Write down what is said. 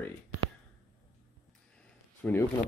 So when you open up